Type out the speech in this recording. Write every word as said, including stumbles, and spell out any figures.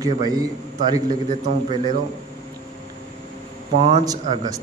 के भाई तारीख लिख देता हूँ पहले तो पाँच अगस्त।